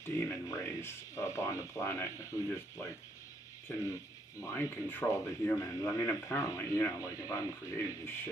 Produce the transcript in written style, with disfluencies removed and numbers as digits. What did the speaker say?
demon race up on the planet who just like can mind control the humans. I mean, apparently, you know, like if I'm creating this shit.